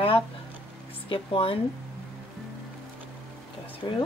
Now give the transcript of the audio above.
Wrap, skip one, go through.